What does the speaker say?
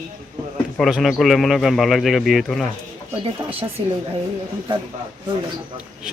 তো পড়াশোনা করলে মনে করেন ভালো এক জায়গায় বিয়ে হতো না? ওইটা তো আশা ছিল ভাই, এখন তার হইল না।